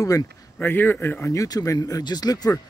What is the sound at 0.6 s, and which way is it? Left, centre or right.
Speech, left.